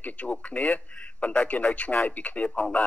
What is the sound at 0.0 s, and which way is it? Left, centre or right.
Speech, left.